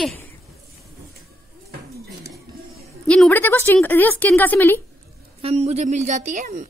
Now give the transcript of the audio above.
ये नूबड़े तेरे को ये स्किन कहाँ से मिली? हम मुझे मिल जाती है।